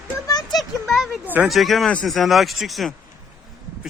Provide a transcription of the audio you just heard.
Dur ben çekeyim, ben video. Sen çekemezsin, sen daha küçüksün.